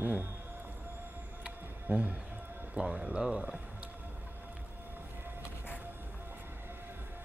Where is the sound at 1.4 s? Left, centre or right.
Right.